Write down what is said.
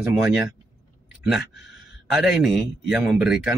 Semuanya. Nah, ada ini yang memberikan